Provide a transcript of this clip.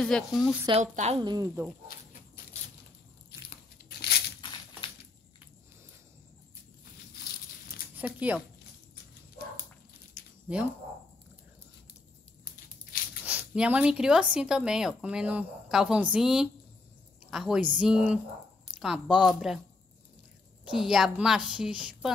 Dizer como o céu tá lindo. Isso aqui, ó. Viu? Minha mãe me criou assim também, ó. Comendo carvãozinho, arrozinho, com abóbora, quiabo, maxixe,